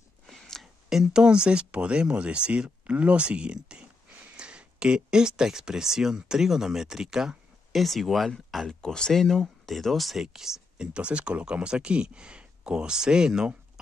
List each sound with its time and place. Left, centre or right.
0.3 s a sound: centre
0.8 s speech: centre; by 3.5 s right
3.5 s a sound: centre
4.4 s speech: centre
7.8 s speech: centre
10.9 s speech: right